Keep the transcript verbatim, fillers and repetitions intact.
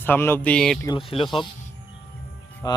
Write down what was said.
সামনে অবধি ইটগুলো ছিল সব।